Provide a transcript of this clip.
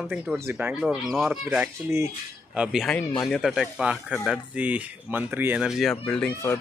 Something towards the Bangalore North, we're actually behind Manyata Tech Park. That's the Mantri Energy Hub building.